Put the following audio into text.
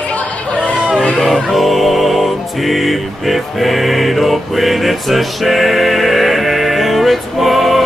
For the home team, if they don't win, it's a shame. For it's one.